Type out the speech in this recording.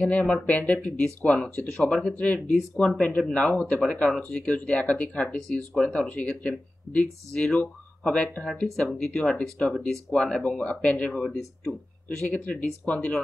এখানে আমার pen ড্রাইভটি disk 1 হচ্ছে। তো সবার ক্ষেত্রে disk 1 pen drive নাও হতে পারে, কারণ হচ্ছে যে কেউ যদি একাধিক hard disk use করেন তাহলে সেক্ষেত্রে ডিস্ক 0 হবে একটা হার্ড ডিস্ক এবং দ্বিতীয় হার্ড ডিস্কটা হবে ডিস্ক 1 এবং পেন ড্রাইভ হবে ডিস্ক 2। তো সেক্ষেত্রে ডিস্ক 1 দিলে।